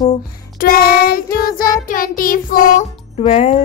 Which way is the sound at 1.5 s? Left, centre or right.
Left.